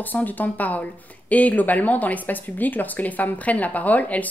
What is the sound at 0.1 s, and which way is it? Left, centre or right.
Speech, left.